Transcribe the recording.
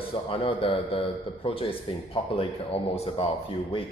So I know the project has been public almost about a few weeks.